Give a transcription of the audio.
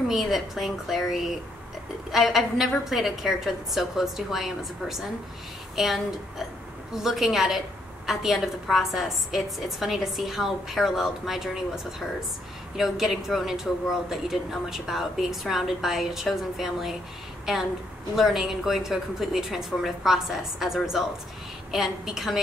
For me, that playing Clary, I've never played a character that's so close to who I am as a person, and looking at it at the end of the process, it's funny to see how paralleled my journey was with hers. You know, getting thrown into a world that you didn't know much about, being surrounded by a chosen family, and learning and going through a completely transformative process as a result, and becoming.